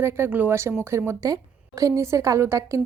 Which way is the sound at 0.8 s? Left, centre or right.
Right.